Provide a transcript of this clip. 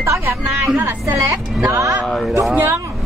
Tối ngày hôm nay đó là celeb đó, Trúc Nhân.